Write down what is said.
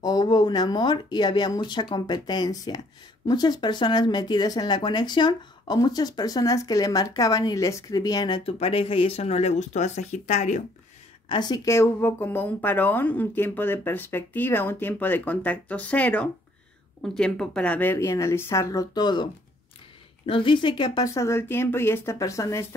O hubo un amor y había mucha competencia. Muchas personas metidas en la conexión o muchas personas que le marcaban y le escribían a tu pareja y eso no le gustó a Sagitario. Así que hubo como un parón, un tiempo de perspectiva, un tiempo de contacto cero, un tiempo para ver y analizarlo todo. Nos dice que ha pasado el tiempo y esta persona está